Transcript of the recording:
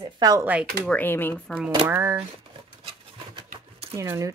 It felt like we were aiming for more, you know, new.